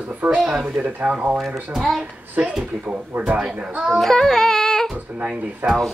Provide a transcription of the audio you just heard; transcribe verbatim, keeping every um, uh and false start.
The first time we did a town hall, Anderson, sixty people were diagnosed, and now close to ninety thousand.